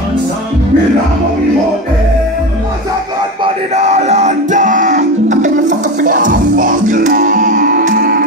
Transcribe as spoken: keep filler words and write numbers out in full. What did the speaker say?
Me nah worry about them. As a God man in all. I've been a fuck up in the Fuck.